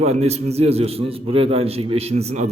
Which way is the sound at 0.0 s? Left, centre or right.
Right.